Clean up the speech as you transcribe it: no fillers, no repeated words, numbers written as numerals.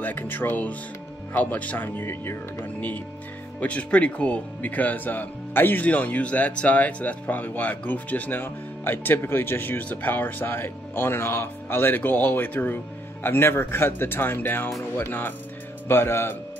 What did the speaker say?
That controls how much time you're going to need, which is pretty cool because I usually don't use that side, so that's probably why I goofed just now. I typically just use the power side on and off. I let it go all the way through. I've never cut the time down or whatnot, but